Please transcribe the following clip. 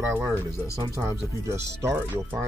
What I learned is that sometimes if you just start, you'll find